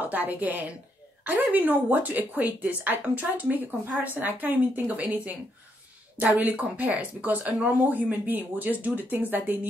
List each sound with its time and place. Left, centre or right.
0.0 s speech: right